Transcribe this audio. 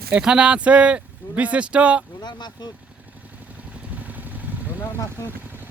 এখানে আছে বিশিষ্ট ডোনার মাসুদ।